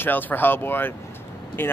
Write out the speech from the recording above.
Trailers for Hellboy.